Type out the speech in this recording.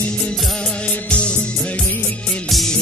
जाए दो घड़ी के लिए।